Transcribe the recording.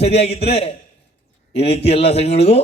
ಸರಿಯಾಗಿದ್ದರೆ ಈ ರೀತಿ ಎಲ್ಲ ಸಂಘಗಳಿಗೂ.